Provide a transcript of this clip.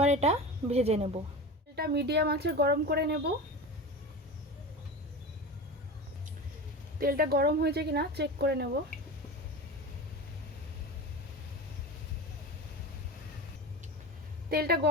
এবার এটা ভেজে নেব। তেলটা মিডিয়াম আছে গরম করে নেব। তেলটা গরম হয়েছে কিনা চেক করে নেব। তেলটা।